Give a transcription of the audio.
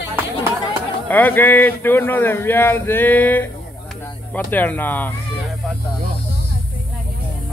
Ok, turno de enviar de Paterna.